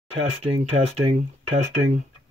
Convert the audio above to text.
Testing, testing, testing.